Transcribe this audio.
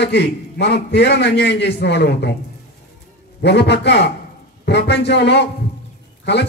మనం తీరని అన్యాయం చేసిన వాళ్ళు ఉంటాం. ఒక పక్క ప్రపంచంలో కళ.